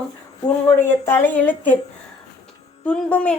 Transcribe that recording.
உன்னுடைய தலையெழுத்தில் துன்பம்.